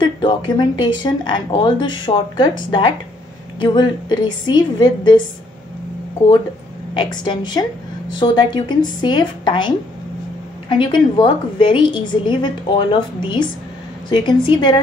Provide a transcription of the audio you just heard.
The documentation and all the shortcuts that you will receive with this code extension so that you can save time and you can work very easily with all of these. So you can see there are